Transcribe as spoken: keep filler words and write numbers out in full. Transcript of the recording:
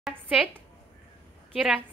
Sit. Kira.